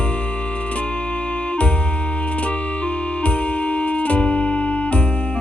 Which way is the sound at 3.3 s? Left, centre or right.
Left.